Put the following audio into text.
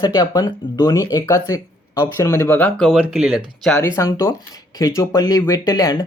साठी आपण दोन्ही एकाच ऑप्शनमध्ये बघा कव्हर केलेले आहेत. चारही सांगतो. खेचोपल्ली वेटलँड.